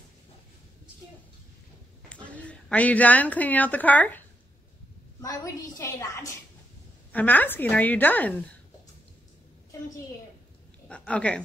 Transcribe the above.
Are you done cleaning out the car? Why would you say that? I'm asking, are you done? Come to you. Okay.